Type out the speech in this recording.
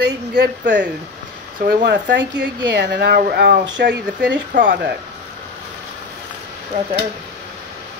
Eating good food. So we want to thank you again, and I'll show you the finished product. Right there.